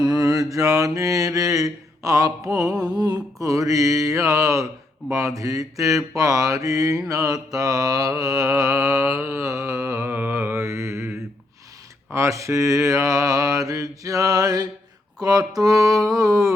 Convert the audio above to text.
জনে রে আপন করিয়া বাঁধিতে পারি না তাই। আসে আর যায় কত।